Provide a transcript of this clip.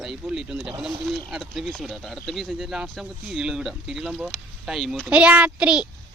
കൈ പൊള്ളിയിട്ടൊന്നുമില്ല. അപ്പം നമുക്ക് ഇനി അടുത്ത പീസ് വിടാം കേട്ടോ. അടുത്ത പീസ് വെച്ചാൽ ലാസ്റ്റ് നമുക്ക് തിരികൾ വിടാം. തിരികളാകുമ്പോൾ ടൈം കിട്ടും. രാത്രി.